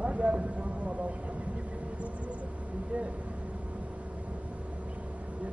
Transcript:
Yeah, we did.